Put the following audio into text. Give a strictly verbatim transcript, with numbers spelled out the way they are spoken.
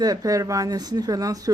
Pervanesini falan.